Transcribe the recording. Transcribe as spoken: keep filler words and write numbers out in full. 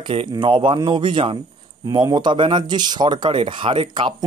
নবান্ন অভিযান মমতা ব্যানার্জির সরকারের হাড়ে কাঁপুনি।